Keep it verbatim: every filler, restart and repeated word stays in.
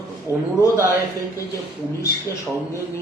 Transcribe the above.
অনুরোধ আইএফএ কে যে পুলিশকে সঙ্গে নিয়ে।